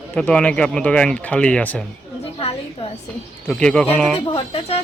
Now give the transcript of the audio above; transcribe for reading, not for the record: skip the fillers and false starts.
তো অনেকে আপনি তো খালি আছেন। জি, খালি তো আছে। তো কে কখনো যদি ভর্তা চায়।